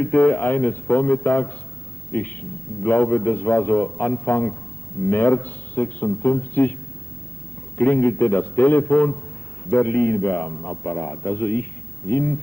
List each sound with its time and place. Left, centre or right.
0.0 s a man's voice: left